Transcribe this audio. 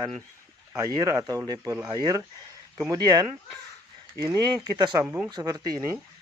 Air atau level air. Kemudian ini kita sambung seperti ini.